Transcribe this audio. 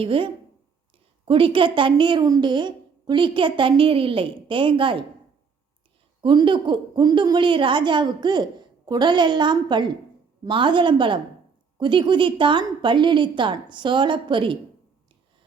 குடிக்க தண்ணீர் உண்டு, குளிக்க தண்ணீர் இல்லை. தேங்காய். குண்டுமொழி ராஜாவுக்கு குடலெல்லாம் பல். மாதுளம்பழம். குதி குதித்தான் பல்லிழித்தான். சோளப்பொரி.